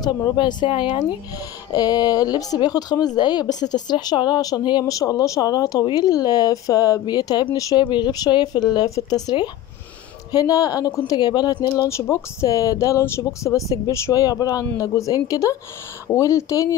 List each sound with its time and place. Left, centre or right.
0.0 s speech: left
1.7 s speech: left
4.8 s speech: left
7.5 s speech: left
7.8 s speech: left
8.3 s speech: left
11.9 s speech: left